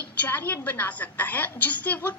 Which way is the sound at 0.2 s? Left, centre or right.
Left.